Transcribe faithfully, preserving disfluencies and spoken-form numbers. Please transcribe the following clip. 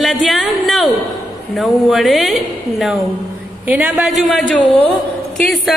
કેટલા થયા? નવ. નવ વડે નવ. એના બાજુમાં જુઓ કે.